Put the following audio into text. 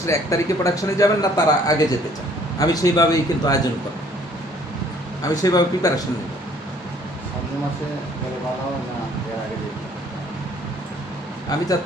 1 তারিখে প্রোডাকশনে যাবেন না তারা আগে যেতে চান, আমি সেইভাবেই কিন্তু আয়োজন করব, আমি সেইভাবে প্রিপারেশন নেব। সামনের মাসে গেলে ভালো হয় না এর আগে যেতে? আমি।